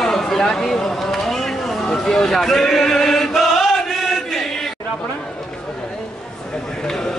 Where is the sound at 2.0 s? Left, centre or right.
Centre.